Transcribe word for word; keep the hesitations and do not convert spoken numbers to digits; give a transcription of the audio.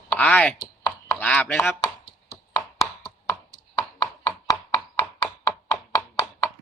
ไป ลาบเลยครับ